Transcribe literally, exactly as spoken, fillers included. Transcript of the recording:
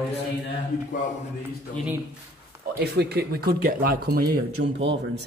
See there. You'd go out one of these doors. You need. If we could, we could get like come here, jump over and see.